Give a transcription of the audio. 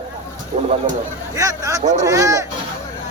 ಇಲ್ಲಿ ಬಂದ.